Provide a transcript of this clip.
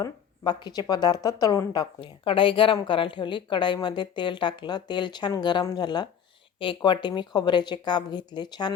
बाकीचे पदार्थ तळून टाकूया. कढाई गरम करायला ठेवली. कढाईमध्ये तेल टाकलं. तेल छान गरम झालं. एक वाटी मी खोबऱ्याचे काप घेतले. छान.